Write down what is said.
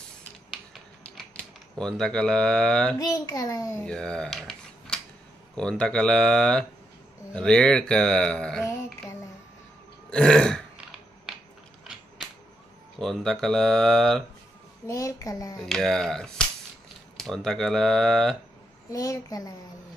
कोणता colour? Green colour. Yes. कोणता colour? Red colour. Red colour. कोणता colour? Red colour. Yes. कोणता colour? Red colour.